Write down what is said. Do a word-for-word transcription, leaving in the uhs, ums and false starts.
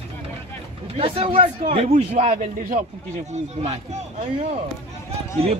That's a red card. Depi ou jwe avè l deja, pou ki jan pou pou make. I know. Epi.